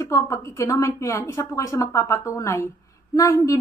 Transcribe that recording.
Po, pag i-comment nyo yan, isa po kayo sa magpapatunay na hindi